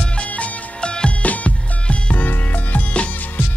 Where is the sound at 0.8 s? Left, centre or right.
Left.